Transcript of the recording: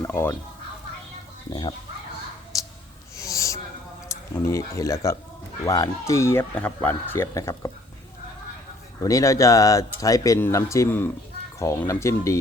อ่อนๆนะครับ วันนี้เห็นแล้วก็หวานเจี๊ยบนะครับ หวานเจี๊ยบนะครับกับ วันนี้เราจะใช้เป็นน้ำจิ้มของน้ำจิ้มดี